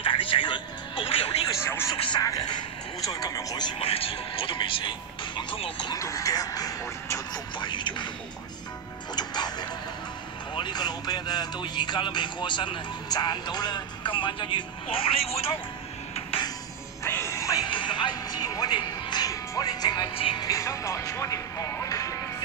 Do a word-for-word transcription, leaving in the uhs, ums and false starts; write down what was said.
大啲仔女，冇理由呢個時候縮沙嘅。股災金融海嘯貿易戰，我都未死，唔通我咁都唔驚？我連春風化雨獎都冇埋，我仲怕咩？我呢個老伯啊，到而家都未過身啊，賺到啦！今晚一月獲利回吐。嘿，咩叫做 I G？我哋唔知，我哋淨係知企上台，我哋可以。